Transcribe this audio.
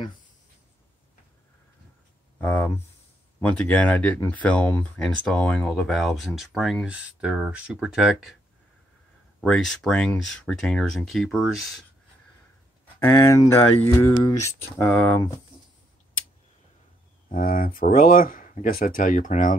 Once again, I didn't film installing all the valves and springs. They're Supertech race springs, retainers, and keepers. And I used Ferrella, I guess that's how you pronounce.